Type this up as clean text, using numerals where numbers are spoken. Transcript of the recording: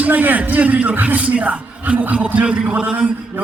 신나게 띄워드리도록 하겠습니다. 한 곡 한 곡 들려드리기보다는.